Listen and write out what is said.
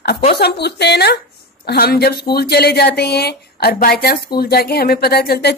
Of course हम पूछते हैं ना, हम जब स्कूल चले जाते हैं और by chance school जाके हमें पता चलता है।